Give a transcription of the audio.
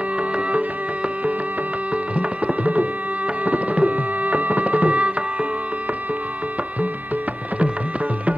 (no speech)